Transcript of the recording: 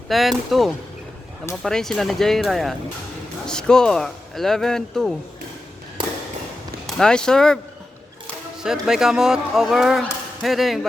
10-2. Lamang pa rin sila ni Jay Ryan. Score 11-2. Nice serve. Set by Kamot over hitting by